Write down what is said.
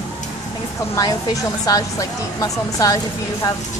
I think it's called myofascial massage. It's like deep muscle massage if you have